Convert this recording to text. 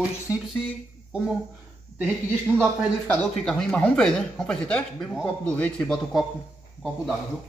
Hoje simples e como tem gente que diz que não dá pra fazer no liquidificador, que fica ruim, mas vamos ver, né? Vamos fazer esse teste? Mesmo um copo do leite, você bota um copo d'água, viu?